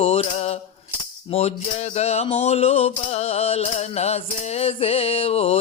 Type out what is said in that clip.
ముజ్జగములు పాలన చేసేవురా.